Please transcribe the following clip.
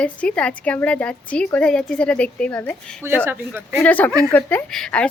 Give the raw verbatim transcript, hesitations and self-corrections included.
এসেছি। তো আজকে আমরা যাচ্ছি, কোথায় যাচ্ছি সেটা দেখতেই পাবে। পূজা শপিং করতে। পূজা শপিং করতে। আর।